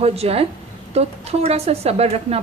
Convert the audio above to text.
जाए तो थोड़ा सा सब्र रखना।